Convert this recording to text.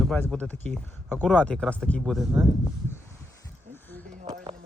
Жеребець буде такий, акурат якраз такий буде, не?